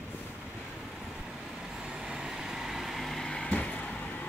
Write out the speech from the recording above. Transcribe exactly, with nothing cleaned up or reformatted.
(no speech)